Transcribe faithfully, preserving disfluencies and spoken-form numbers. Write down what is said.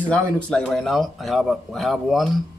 This is how it looks like right now. I have a, I have one.